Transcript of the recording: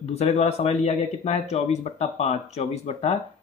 दूसरे द्वारा समय लिया गया कितना है 24/5, 24 बट्टा।